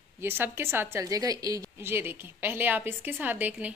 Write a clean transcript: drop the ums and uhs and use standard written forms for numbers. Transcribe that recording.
ये सब के साथ चल जाएगा। ये देखें, पहले आप इसके साथ देख लें।